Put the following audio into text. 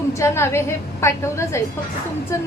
तुमच्या नावे हे पाठवलं जाईल. फक्त तुमचं.